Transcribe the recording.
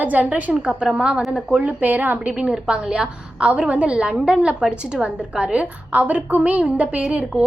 ஜென்ரேஷனுக்கு அப்புறமா வந்து அந்த கொள்ளு பேரன் அப்படி இப்படின்னு இருப்பாங்க இல்லையா, அவர் வந்து லண்டனில் படிச்சுட்டு வந்திருக்காரு. அவருக்குமே இந்த பேர் இருக்குது.